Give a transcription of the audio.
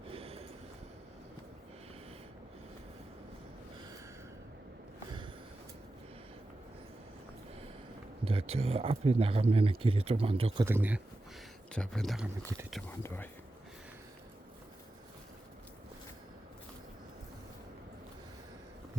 이제 저 앞에 나가면 길이 좀 안 좋거든요. 저 앞에 나가면 길이 좀 안 좋아요.